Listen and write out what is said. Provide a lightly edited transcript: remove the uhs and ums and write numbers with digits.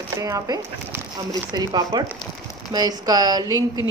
सकते हैं यहाँ पे अमृतसरी पापड़। मैं इसका लिंक।